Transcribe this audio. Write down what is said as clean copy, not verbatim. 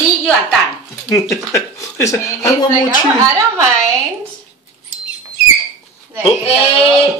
You are done. He said, I want more cheese. I don't mind. There you go.